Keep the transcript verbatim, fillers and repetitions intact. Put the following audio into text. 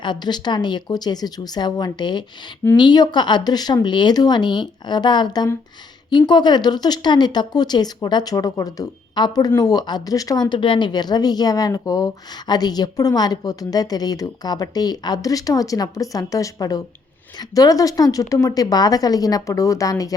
అదృష్టాన్ని ఎక్కువ చేసి చూసావు అంటే నీ యొక్క అదృష్టం లేదు అని కదా అర్థం. ఇంకొకరి దురదృష్టాన్ని తక్కువ చేసి కూడా చూడకూడదు. అప్పుడు నువ్వు అదృష్టవంతుడు అని విర్రవీగావనుకో, అది ఎప్పుడు మారిపోతుందో తెలియదు. కాబట్టి అదృష్టం వచ్చినప్పుడు సంతోషపడు. దురదృష్టం చుట్టుముట్టి బాధ కలిగినప్పుడు దాన్ని.